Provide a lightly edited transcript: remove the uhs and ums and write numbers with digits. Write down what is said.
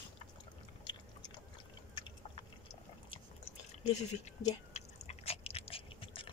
Ya, Fifi, ya.